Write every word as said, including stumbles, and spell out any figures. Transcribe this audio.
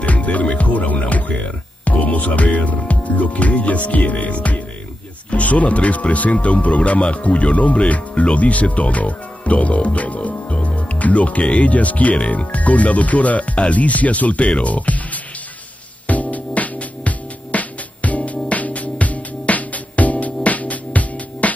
Entender mejor a una mujer. Cómo saber lo que ellas quieren. Zona tres presenta un programa cuyo nombre lo dice todo. Todo, todo, todo. Lo que ellas quieren, con la doctora Alicia Soltero.